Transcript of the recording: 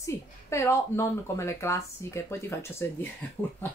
Sì, però non come le classiche, poi ti faccio sentire una.